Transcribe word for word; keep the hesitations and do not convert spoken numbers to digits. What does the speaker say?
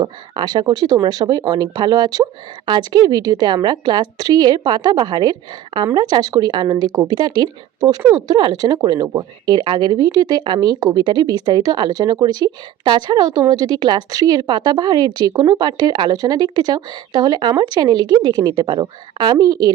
আশা করছি তোমরা সবাই অনেক ভালো আছো। আজকের ভিডিওতে আমরা ক্লাস থ্রি এর পাতাবাহারের আমরা চাষ করি আনন্দে কবিতাটির প্রশ্ন উত্তর আলোচনা করে নেব। এর আগের ভিডিওতে আমি কবিতাটির বিস্তারিত আলোচনা করেছি। তাছাড়াও তোমরা যদি ক্লাস থ্রি এর পাতাবাহারের যে কোনো পাঠ্যের আলোচনা দেখতে চাও, তাহলে আমার চ্যানেলে গিয়ে দেখে নিতে পারো। আমি এর।